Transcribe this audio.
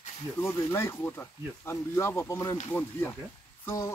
Yes. Because they like water. Yes. And you have a permanent pond here. Okay. So